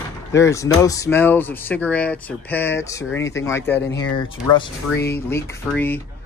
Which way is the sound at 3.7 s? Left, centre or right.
Left.